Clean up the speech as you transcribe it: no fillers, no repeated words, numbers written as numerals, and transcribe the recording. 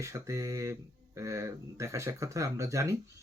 সাথে দেখা সাক্ষাৎ হয় আমরা জানি।